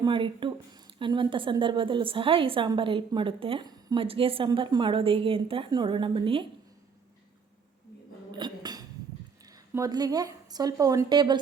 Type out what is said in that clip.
ಮಾಡಿಟ್ಟು ಅನ್ನುವಂಥ ಸಂದರ್ಭದಲ್ಲೂ ಸಹ ಈ ಸಾಂಬಾರು ಹೆಲ್ಪ್ ಮಾಡುತ್ತೆ. ಮಜ್ಜಿಗೆ ಸಾಂಬಾರು ಮಾಡೋದು ಹೇಗೆ ಅಂತ ನೋಡೋಣ ಬನ್ನಿ. ಮೊದಲಿಗೆ ಸ್ವಲ್ಪ 1 ಟೇಬಲ್.